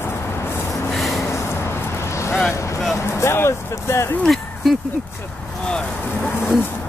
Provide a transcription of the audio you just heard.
All right, that was pathetic. All right.